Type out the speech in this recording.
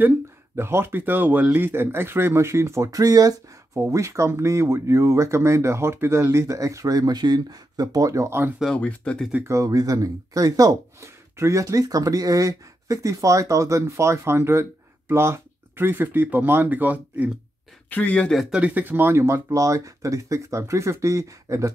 The hospital will lease an X-ray machine for 3 years. For which company would you recommend the hospital lease the X-ray machine? Support your answer with statistical reasoning. Okay, so 3 years lease, company A, 65,500 plus 350 per month, because in 3 years there's 36 months, you multiply 36 times 350, and the